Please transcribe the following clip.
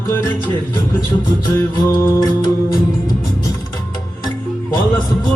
করেছে লুকছুপ জৈবন। পলাশ।